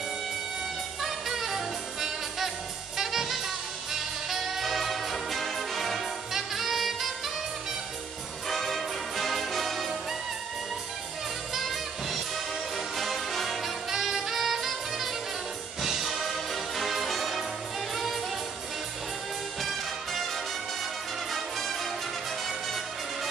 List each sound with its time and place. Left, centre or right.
1.0 s music: centre
8.5 s music: centre
11.5 s music: centre
19.6 s music: centre
21.3 s music: centre